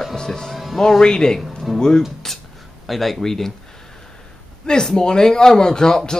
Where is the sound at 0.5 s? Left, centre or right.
Centre.